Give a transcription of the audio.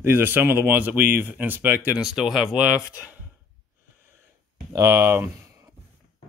These are some of the ones that we've inspected and still have left.